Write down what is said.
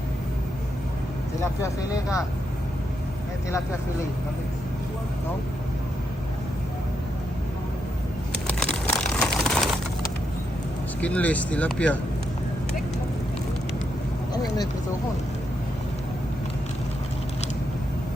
Tilapia fillet ka. Eh, tilapia fillet. No? Skinless tilapia. Ano yung prituhon?